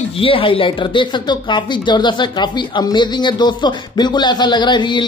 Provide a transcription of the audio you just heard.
ये हाईलाइटर देख सकते हो, काफी जबरदस्त है, काफी अमेजिंग है दोस्तों, बिल्कुल ऐसा लग रहा है रियल।